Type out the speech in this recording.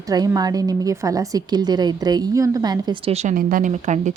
Try ಮಾಡಿ ನಿಮಗೆ ಫಲ ಸಿಕ್ಕಿಲ್ದಿರ ಇದ್ದರೆ ಈ ಒಂದು ಮ್ಯಾನಿಫೆಸ್ಟೇಷನಿಂದ ನಿಮಗೆ ಖಂಡಿತ.